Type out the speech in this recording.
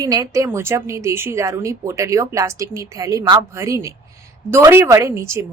તે મુજબની દેશી દારૂની પોટલીઓ પ્લાસ્ટિકની થેલીમાં ભરીને દોરી વડે નીચે.